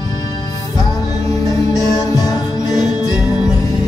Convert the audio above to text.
Fallen in der Nacht mit dem Regen.